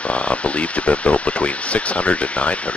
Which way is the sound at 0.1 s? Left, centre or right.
Left.